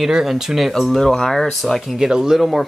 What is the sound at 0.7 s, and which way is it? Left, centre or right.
Speech, centre.